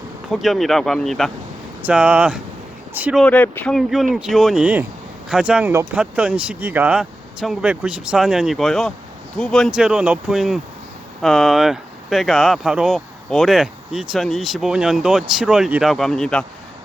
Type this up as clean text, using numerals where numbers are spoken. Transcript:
폭염이라고 합니다. 자, 7월의 평균 기온이 가장 높았던 시기가 1994년이고요. 두 번째로 높은 때가 바로 올해 2025년도 7월이라고 합니다.